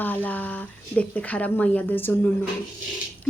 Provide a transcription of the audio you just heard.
আলা দেখতে খারাপ মাইয়াদের জন্য নয়।